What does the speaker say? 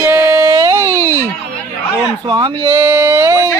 ஓம் சுவாமியே.